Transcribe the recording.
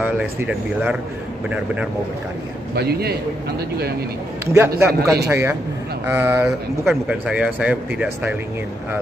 Lesti dan Billar benar-benar mau berkarya. Bajunya Anda juga yang ini? Enggak, bukan saya. Bukan saya tidak stylingin.